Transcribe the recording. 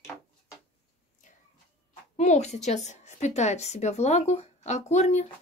Мох сейчас впитает в себя влагу, а корни